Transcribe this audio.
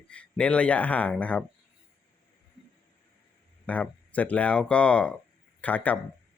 เน้นระยะห่างนะครับ เสร็จแล้วก็ขากลับ